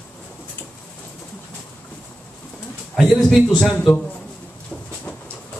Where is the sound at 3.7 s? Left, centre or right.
Centre.